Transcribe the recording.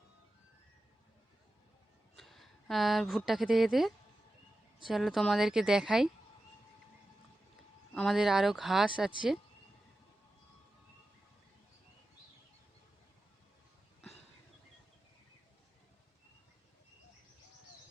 আর ভুট্টা খেতে খেতে চলো তোমাদেরকে দেখাই, আমাদের আরও ঘাস আছে।